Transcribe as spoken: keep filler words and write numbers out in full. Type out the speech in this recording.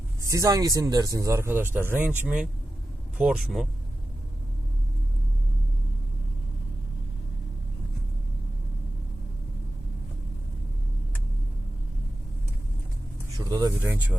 Siz hangisini dersiniz arkadaşlar? Range mi? Porsche mu? Şurada da bir Range var.